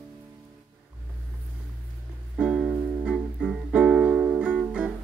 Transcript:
(no speech)